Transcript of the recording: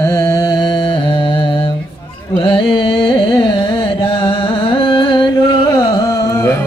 ወይዳኖ።